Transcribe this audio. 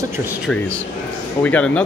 Citrus trees. Well, we got another.